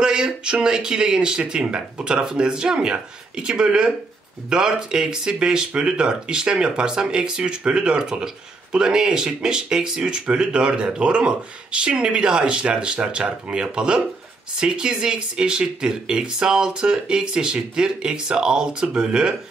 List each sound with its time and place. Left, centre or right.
0.0 s speech: right
10.3 s speech: right